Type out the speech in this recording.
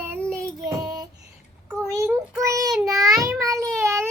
ಎಲ್ಲಿಗೆ? ಕುಯಿನ್ ಕುಯಿ ನಾಯಿ ಮಲಿ.